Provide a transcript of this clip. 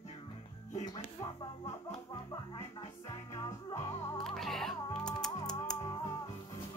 He went wubba wubba wubba and I sang along. Right here.